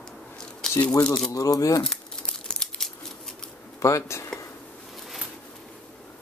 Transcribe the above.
See, it wiggles a little bit, but